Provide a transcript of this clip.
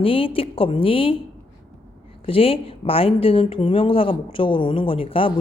띠껍니? 그지? mind는 동명사가 목적어로 오는 거니까.